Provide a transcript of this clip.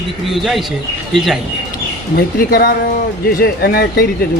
દીકરીઓ જાય છે એ જાય. મૈત્રી કરાર જે છે એને કઈ રીતે જોવું?